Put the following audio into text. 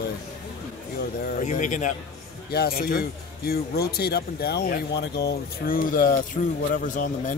You go there. Are you making that? Yeah. So you rotate up and down when you want to go through whatever's on the menu.